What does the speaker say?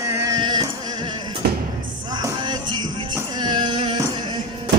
صحتي.